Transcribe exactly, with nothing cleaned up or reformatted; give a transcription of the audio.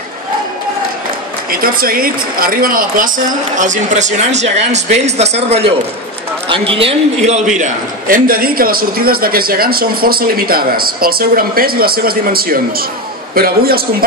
I tot seguit arriben a la plaça els impressionants gegants vells de Cervelló, en Guillem i l'Elvira. Hem de dir que les sortides d'aquests gegants són força limitades, pel seu gran pes i les seves dimensions. Però avui els companys